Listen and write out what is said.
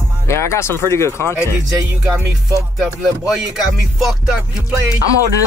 Yeah, I got some pretty good content. Hey DJ, you got me fucked up, little boy. You got me fucked up. You playing. I'm holding.